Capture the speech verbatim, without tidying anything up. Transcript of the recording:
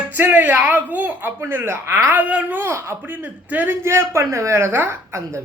பிரச்சனை ஆகும் அப்படின்னு இல்லை, ஆகணும் அப்படின்னு தெரிஞ்சே பண்ண வேலை தான் அந்த.